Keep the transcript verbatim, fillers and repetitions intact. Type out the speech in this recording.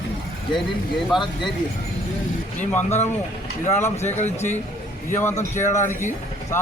జై భీమ్, జై భారత్, జై బీఎస్పీ. మేము అందరము విరాళం సేకరించి విజయవంతం చేయడానికి.